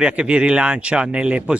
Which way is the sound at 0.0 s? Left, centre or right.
Centre.